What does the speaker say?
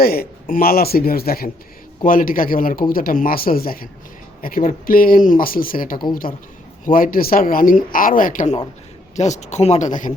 মালাসি viewers দেখেন quality কাকে বলার, কবুতরটা মাসেলস দেখেন, একেবারে প্লেন মাসেলসের একটা কবুতর, white racer running আরও একটা নর, জাস্ট খোমাটা দেখেন।